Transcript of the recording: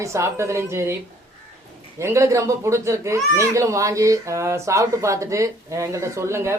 சாப்பிட்டதுலையும் சரி, எங்களுக்கு ரொம்ப பிடிச்சிருக்கு. நீங்களும் வாங்கி சாப்பிட்டு பார்த்துட்டு எங்கள்கிட்ட சொல்லுங்க.